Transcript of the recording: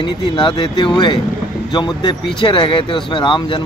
नीति न देते हुए जो मुद्दे पीछे रह गए थे उसमें राम जन्म।